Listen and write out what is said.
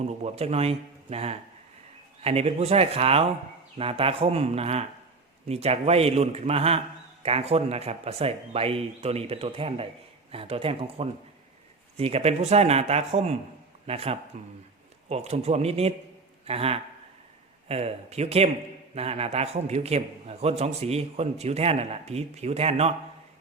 บวบๆจักหน่อยนะฮะ อันนี้เป็นผู้ชายขาวหน้าตาคมนะฮะ นี่จากวัยรุ่นขึ้นมาฮะกลางคนนะครับอาศัยใบตัวนี้เป็นตัวแทนได้นะตัวแทนของคน นี่ก็เป็นผู้ชายหน้าตาคมนะครับ ออกทุ่มๆนิดๆนะฮะ ผิวเข้มนะฮะหน้าตาคมผิวเข้มคนสองสีคนผิวแทนนั่นแหละผิวแทนเนาะ